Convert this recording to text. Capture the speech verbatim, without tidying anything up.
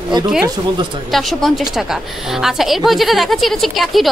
ওকে, চারশো পঞ্চাশ টাকা। চারশো পঞ্চাশ টাকা। আচ্ছা, এরপর যেটা দেখাচ্ছি এটা হচ্ছে ক্যাথি।